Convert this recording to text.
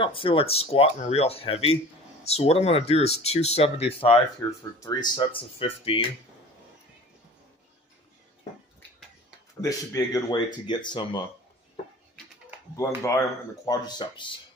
Don't feel like squatting real heavy, so what I'm going to do is 275 here for 3 sets of 15. This should be a good way to get some blood volume in the quadriceps.